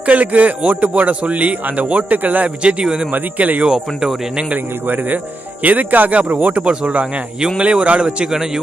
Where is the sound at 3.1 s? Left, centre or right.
Right.